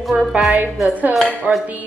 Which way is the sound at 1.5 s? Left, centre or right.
Right.